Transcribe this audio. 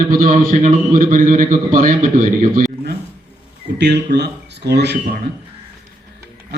പൊതു ആവശ്യങ്ങളും ഒരു പരിധിവരെയൊക്കെ പറയാൻ പറ്റുമായിരിക്കും. കുട്ടികൾക്കുള്ള സ്കോളർഷിപ്പാണ്.